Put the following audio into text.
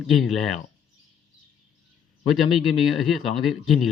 กินอีกแล้ว ว่าจะไม่กินมีอาทิตย์2 อาทิตย์กินอีก